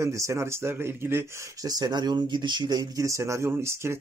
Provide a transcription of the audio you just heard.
Senaristlerle ilgili, işte senaryonun gidişiyle ilgili, senaryonun iskelet.